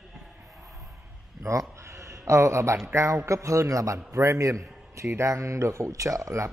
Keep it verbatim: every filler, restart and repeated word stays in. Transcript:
Đó. Ờ, ở bản cao cấp hơn là bản Premium thì đang được hỗ trợ là.